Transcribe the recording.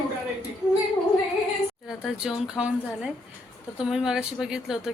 तर आता जेवण खाऊन झालंय. तर तुम्ही मगाशी बघितलं होतं.